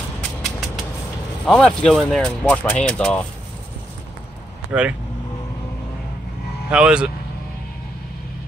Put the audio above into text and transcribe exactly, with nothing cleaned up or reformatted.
I'm gonna have to go in there and wash my hands off. You ready? How is it?